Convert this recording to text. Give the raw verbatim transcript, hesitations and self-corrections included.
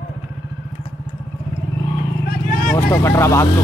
दोस्तों कटरा भाग।